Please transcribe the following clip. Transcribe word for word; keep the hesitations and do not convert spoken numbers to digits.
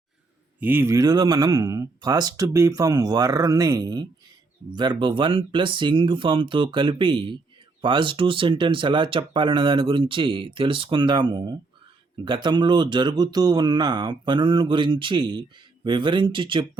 ఈ వీడియోలో మనం past be form Varni verb one plus ing ఫామ్తో కలిపి పాజిటివ్ సెంటెన్స్ ఎలా చెప్పాలనే దాని గురించి తెలుసుకుందాము. గతంలో జరుగుతూ ఉన్న పనులను గురించి వివరించి చెప్పు.